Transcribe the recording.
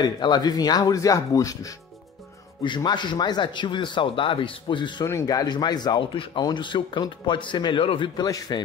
Ela vive em árvores e arbustos. Os machos mais ativos e saudáveis se posicionam em galhos mais altos, onde o seu canto pode ser melhor ouvido pelas fêmeas.